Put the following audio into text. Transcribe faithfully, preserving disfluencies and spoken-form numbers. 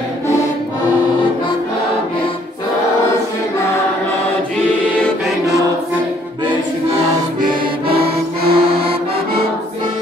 Boga Tobie, co się narodził tej nocy, byś nas gniewą świata mocy.